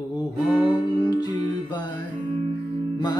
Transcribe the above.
Won't you buy my